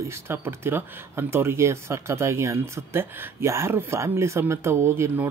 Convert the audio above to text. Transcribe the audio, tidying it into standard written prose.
ಇಷ್ಟಪಡ್ತೀರೋ ಅಂಥವರಿಗೆ ಸಖತ್ತಾಗಿ ಅನಿಸುತ್ತೆ. ಯಾರು ಫ್ಯಾಮಿಲಿ ಸಮೇತ ಹೋಗಿ.